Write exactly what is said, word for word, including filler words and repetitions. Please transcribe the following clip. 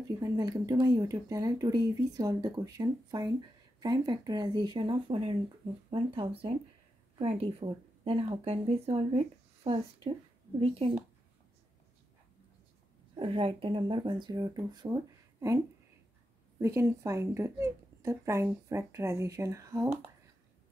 Everyone, welcome to my YouTube channel. Today we solve the question find prime factorization of one thousand twenty-four. Then how can we solve it? First we can write the number one zero two four and we can find the prime factorization. How?